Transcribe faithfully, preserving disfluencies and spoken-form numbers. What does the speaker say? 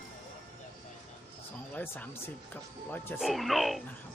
สองร้อยสามสิบ กับ ร้อยเจ็ดสิบ นะครับ